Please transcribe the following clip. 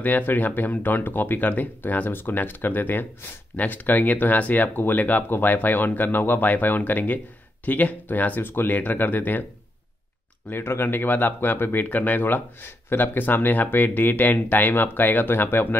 हैं। फिर यहाँ पे हम don't copy कर दें, तो यहाँ से हम इसको नेक्स्ट कर देते हैं। नेक्स्ट करेंगे तो यहाँ से आपको बोलेगा आपको वाईफाई ऑन करना होगा, वाईफाई ऑन करेंगे, ठीक है। तो यहाँ से उसको लेटर कर देते हैं। लेटर करने के बाद आपको यहाँ पे वेट करना है थोड़ा। फिर आपके सामने यहाँ पे date and time आपका आएगा, तो यहाँ पे अपना